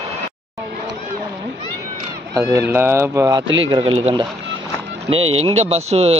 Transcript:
அது எல்லாம் இப்போ ஆற்றுலேயே இருக்கிற கல் தான்டா. டேய், எங்கே பஸ்ஸு?